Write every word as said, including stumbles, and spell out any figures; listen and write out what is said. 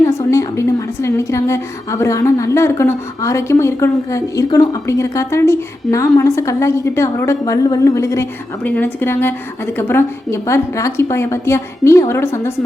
நான் சொன்னேன் அப்படின்னு மனசில் நினைக்கிறாங்க. அவர் ஆனால் நல்லா இருக்கணும், ஆரோக்கியமாக இருக்கணும் இருக்கணும் அப்படிங்கிறக்காத்தாண்டி நான் மனசை கல்லாக்கிக்கிட்டு அவரோட வல்லு வல்லுன்னு விழுகிறேன் அப்படின்னு நினச்சிக்கிறாங்க. அதுக்கப்புறம் இங்கே பார், ராக்கி பாயை பார்த்தியா, நீ அவரோட சந்தோஷமா.